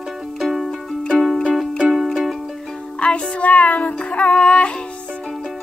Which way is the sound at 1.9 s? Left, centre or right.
Centre.